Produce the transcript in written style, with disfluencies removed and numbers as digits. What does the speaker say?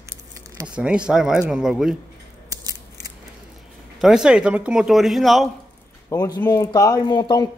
Nossa, nem sai mais, mano, o bagulho. Então é isso aí, estamos aqui com o motor original. Vamos desmontar e montar um